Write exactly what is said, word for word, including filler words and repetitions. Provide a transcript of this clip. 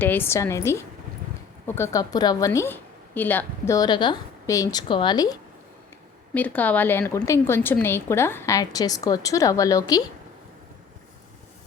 Taste అనేది. ఒక cup రవ్వని ఇలా దోరగా వేయించుకోవాలి. మీరు కావాలి అనుకుంటే ఇంకొంచెం నెయ్యి కూడా యాడ్ చేసుకోవచ్చు రవ్వలోకి.